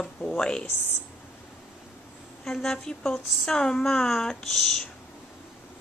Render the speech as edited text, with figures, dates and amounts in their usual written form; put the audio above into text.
Boys. I love you both so much.